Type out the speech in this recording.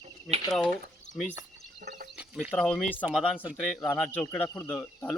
मित्राहो, मी समाधान संत्रे, राहणार जवखेडा खुर्द, तालुका.